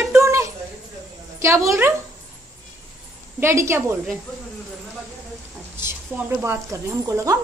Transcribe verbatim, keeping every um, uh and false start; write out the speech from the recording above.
लड्डू ने क्या बोल रहे हो? डैडी क्या बोल रहे हैं? अच्छा, फोन पे बात कर रहे हैं, हमको लगा।